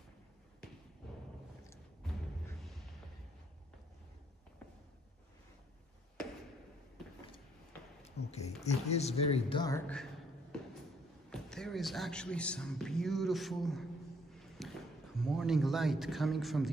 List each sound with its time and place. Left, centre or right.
8.3 s speech: left; by 10.0 s centre
11.2 s speech: centre
14.3 s a sound: centre